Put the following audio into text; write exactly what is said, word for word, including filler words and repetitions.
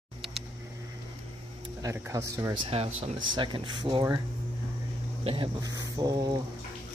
At a customer's house on the second floor, they have a full